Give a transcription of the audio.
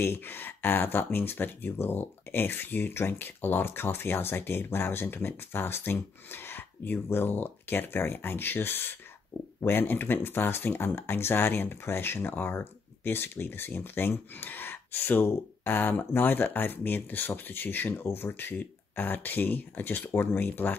That means that you will, if you drink a lot of coffee, as I did when I was intermittent fasting, you will get very anxious. When intermittent fasting, and anxiety and depression are basically the same thing. So now that I've made the substitution over to tea, just ordinary black